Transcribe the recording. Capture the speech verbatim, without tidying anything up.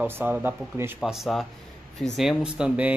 Calçada, dá para o cliente passar. Fizemos também.